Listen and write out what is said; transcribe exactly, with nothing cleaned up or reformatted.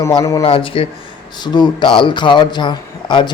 মানবো না আজকে, শুধু তাল খাওয়ার ঝা আর।